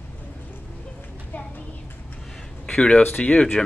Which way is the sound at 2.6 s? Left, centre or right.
Left.